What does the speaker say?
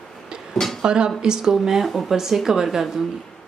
और अब इसको मैं ऊपर से कवर कर दूँगी।